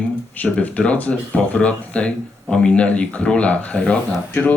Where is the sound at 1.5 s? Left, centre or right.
Centre.